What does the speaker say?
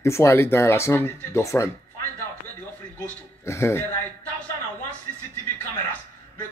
Il faut aller dans la chambre d'offrande. Find out where the offering goes to. There are 1,001 CCTV cameras.